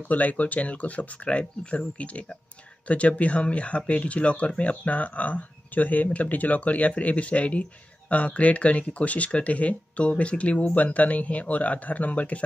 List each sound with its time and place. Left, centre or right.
0.1 s speech: left